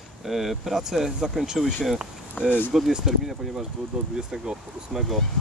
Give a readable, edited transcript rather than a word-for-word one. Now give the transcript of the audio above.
Prace zakończyły się zgodnie z terminem, ponieważ do 28.